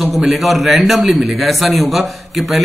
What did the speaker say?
को मिलेगा और रैंडमली मिलेगा। ऐसा नहीं होगा कि पहले।